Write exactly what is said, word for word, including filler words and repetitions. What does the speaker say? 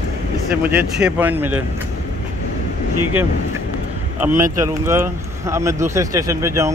इससे मुझे छः पॉइंट मिले। ठीक है, अब मैं चलूँगा, अब मैं दूसरे स्टेशन पे जाऊँगा।